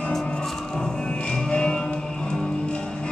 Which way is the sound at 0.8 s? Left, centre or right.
Centre.